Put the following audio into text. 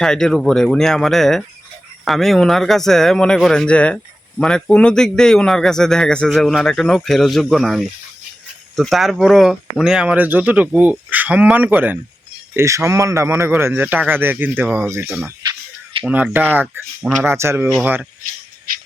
60-এর উপরে। উনি আমারে, আমি ওনার কাছে মনে করেন যে মানে কোনো দিক দিয়েই ওনার কাছে দেখা গেছে যে ওনার একটা নখেরও যোগ্য না আমি। তো তারপরও উনি আমারে যতটুকু সম্মান করেন, এই সম্মানটা মনে করেন যে টাকা দিয়ে কিনতে পাওয়া যেত না। ওনার ডাক, ওনার আচার ব্যবহার।